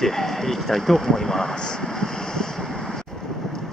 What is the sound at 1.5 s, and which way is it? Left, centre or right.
Vehicle, left.